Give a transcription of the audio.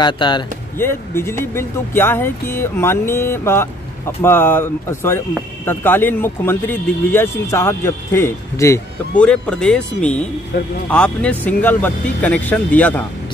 लगातार। ये बिजली बिल तो क्या है कि माननीय तत्कालीन मुख्यमंत्री दिग्विजय सिंह साहब जब थे जी, तो पूरे प्रदेश में आपने सिंगल बत्ती कनेक्शन दिया था।